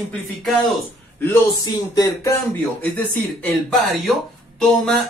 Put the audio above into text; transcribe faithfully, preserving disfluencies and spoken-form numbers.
Simplificados, los intercambio, es decir, el bario toma